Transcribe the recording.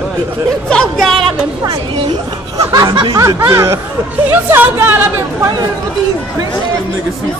You tell God I've been praying. I need to tell. Can you tell God I've been praying for these bitches? Niggas.